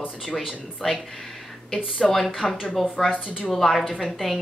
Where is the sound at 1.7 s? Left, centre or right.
Centre.